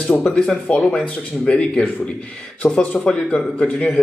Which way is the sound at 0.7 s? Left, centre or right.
Centre.